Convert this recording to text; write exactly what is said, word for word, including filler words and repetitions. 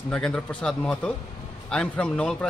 Nagendra Prasad Mahato. I am from Nawalparasi.